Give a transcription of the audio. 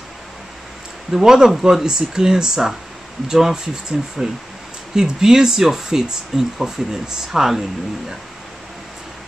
The word of God is a cleanser. John 15:3. It builds your faith and confidence. Hallelujah.